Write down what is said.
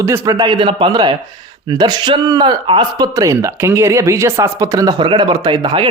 ಸುದ್ದಿ ಸ್ಪ್ರೆಡ್ ಆಗಿದ್ದೇನಪ್ಪ ಅಂದ್ರೆ, ದರ್ಶನ್ ಆಸ್ಪತ್ರೆಯಿಂದ, ಕೆಂಗೇರಿಯ BGS ಆಸ್ಪತ್ರೆಯಿಂದ ಹೊರಗಡೆ ಬರ್ತಾ ಇದ್ದ ಹಾಗೆ.